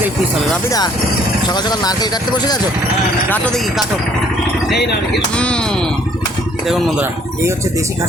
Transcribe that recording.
Piece হবে। বাপিদা, সকাল সকাল নারকেল কাটতে বসে গেছো? কাটো দেখি, কাটো। দেখুন বন্ধুরা, এই হচ্ছে দেশি খাসি।